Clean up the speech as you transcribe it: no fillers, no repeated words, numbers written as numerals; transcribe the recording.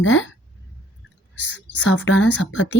சாஃப்டான சப்பாத்தி.